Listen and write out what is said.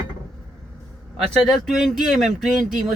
আচ্ছা, এডাল 20 mm, 20 মই।